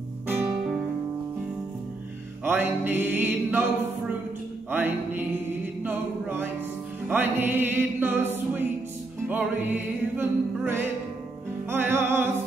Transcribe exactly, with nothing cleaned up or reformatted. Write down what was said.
I need no fruit, I need no rice, I need no sweets or even bread. I ask.